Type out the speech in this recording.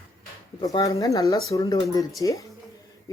இப்போ பாருங்கள், நல்லா சுருண்டு வந்துருச்சு.